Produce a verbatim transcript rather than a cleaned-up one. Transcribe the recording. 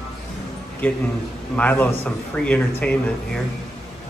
Getting Milo some free entertainment here.